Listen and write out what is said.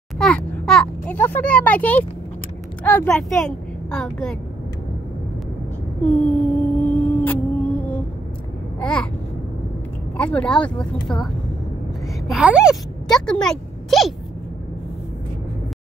Is there something in my teeth? Oh, my thing. Oh, good. That's what I was looking for. How is it stuck in my teeth?